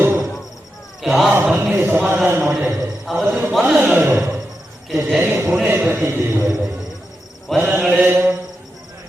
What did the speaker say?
કે આ મનની સમાધાન માટે આ બધું કોને નડે? કે જેની પુણ્ય પતી ગઈ હોય. કોને નડે?